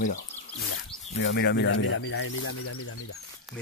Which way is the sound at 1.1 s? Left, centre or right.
Left.